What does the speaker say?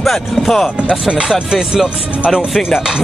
Bad. Pa, that's when the sad face locks. I don't think that.